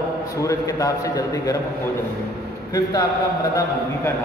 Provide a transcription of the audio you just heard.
सूरज के ताप से जल्दी गर्म हो जाएंगे। फिफ्थ आपका मृदा भूमि का।